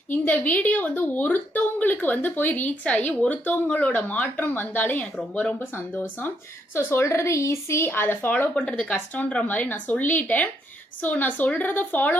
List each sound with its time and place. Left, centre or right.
0.1 s a woman's voice: left
5.7 s speech: left
6.7 s a woman's voice: left
7.9 s speech: left
8.5 s a woman's voice: centre